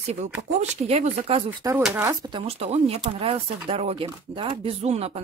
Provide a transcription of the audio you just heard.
Красивой упаковочке. Я его заказываю второй раз, потому что он мне понравился в дороге. Да, безумно понравился.